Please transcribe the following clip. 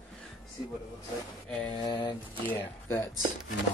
See what it looks like. And yeah, that's my